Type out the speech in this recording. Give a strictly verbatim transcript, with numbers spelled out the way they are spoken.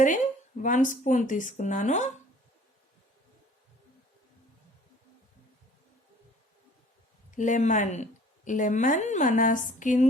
One spoon తీసుకున్నాను. Lemon lemon మన skin.